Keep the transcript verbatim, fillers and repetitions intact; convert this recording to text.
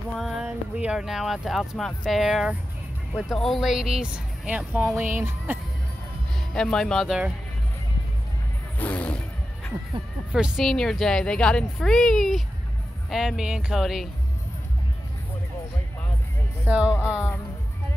Everyone, we are now at the Altamont Fair with the old ladies, Aunt Pauline and my mother, for Senior Day. They got in free, and me and Cody. So, um,